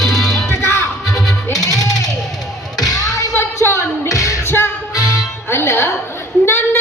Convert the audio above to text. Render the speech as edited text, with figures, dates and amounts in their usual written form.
ಏಯ್, ಬಾಯಿ ಮುಚ್ಚೋ ನೀಚ. ಅಲ್ಲ, ನನ್ನ.